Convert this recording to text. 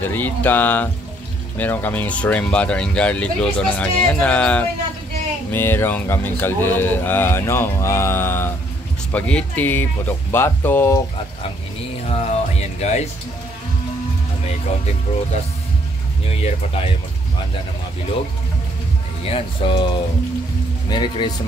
Kalderita. Meron kaming shrimp butter and garlic luto ng aking anak. Meron kaming spaghetti, putok-batok, at ang inihaw. Ayan guys. May kaunting prutas. New Year pa tayo maghanda ng mga bilog. Ayan, so Merry Christmas.